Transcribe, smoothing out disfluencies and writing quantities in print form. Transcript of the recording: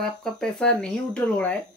आपका पैसा नहीं विड्रॉल हो रहा है।